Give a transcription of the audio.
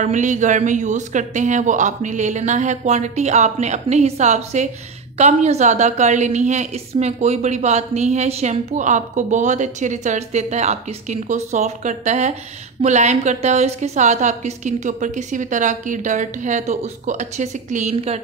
Normally घर में use करते हैं वो आपने ले लेना है। क्वांटिटी आपने अपने हिसाब से कम या ज़्यादा कर लेनी है, इसमें कोई बड़ी बात नहीं है। शैम्पू आपको बहुत अच्छे रिजल्ट्स देता है, आपकी स्किन को सॉफ्ट करता है, मुलायम करता है और इसके साथ आपकी स्किन के ऊपर किसी भी तरह की डर्ट है तो उसको अच्छे से क्लीन करता।